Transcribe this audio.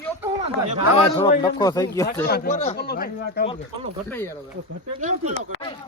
થોડોક ડખો થઈ ગયો છે.